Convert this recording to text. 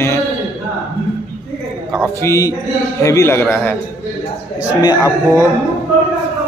काफ़ी हैवी लग रहा है। इसमें आपको।